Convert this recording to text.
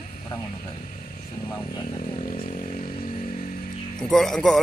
Kurang ngono kae. Sing mau gak tadi. Engko.